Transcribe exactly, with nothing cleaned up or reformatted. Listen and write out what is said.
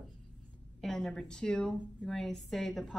And number two, you're going to say the